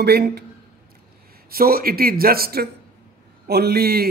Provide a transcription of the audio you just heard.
Moment. So it is just only